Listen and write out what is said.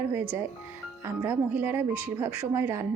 হয়ে যায়। আমরা মহিলারা বেশিরভাগ সময় রান্না।